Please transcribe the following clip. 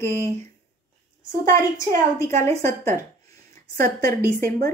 કે શું તારીખ છે આવતીકાલે? 17 ડિસેમ્બર.